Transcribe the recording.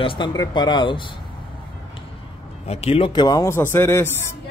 Ya están reparados. Aquí lo que vamos a hacer es